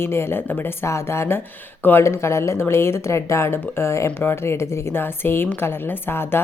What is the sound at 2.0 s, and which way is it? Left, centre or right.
Speech, left.